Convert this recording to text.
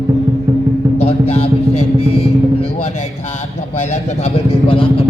ตอนยาพิเศษนี้ หรือว่าได้ทานเข้าไปแล้วจะทำให้มีพละกำ